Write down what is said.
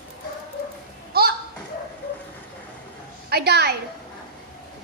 Oh! I died.